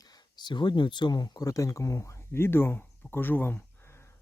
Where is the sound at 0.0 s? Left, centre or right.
Left.